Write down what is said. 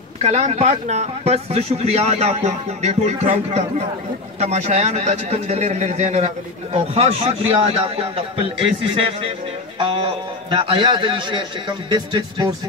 کلام پاک نه پس زه شکریا ادا کوم د ټول کراوډ ته، تماشایانو ته چې کوم د لرې لرې ځای نه راغلي دي، او خاص شکریا ادا کوم د خپل ای سي صاحب او د ایاز علي شیر چې کوم ډسټرکټ سپورټس.